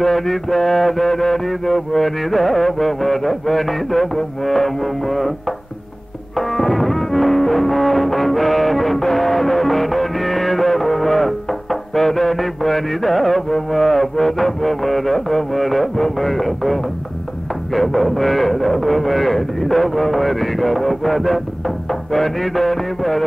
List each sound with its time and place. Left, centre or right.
0.0 s speech: centre
6.3 s music: centre
17.7 s speech: centre